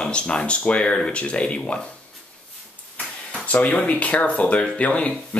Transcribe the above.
Is 9 squared, which is 81. So you want to be careful. The only